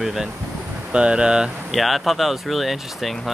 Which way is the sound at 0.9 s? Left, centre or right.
Centre.